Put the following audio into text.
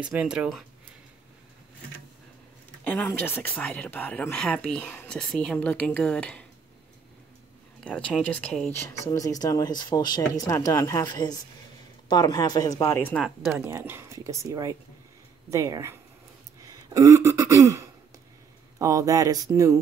He's been through. And I'm just excited about it. I'm happy to see him looking good. I gotta change his cage as soon as he's done with his full shed. He's not done. Half his bottom half of his body is not done yet. If you can see right there. All that is new.